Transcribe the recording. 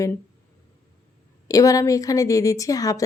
এবার আমি এখানে দিয়ে দিচ্ছি হাফ।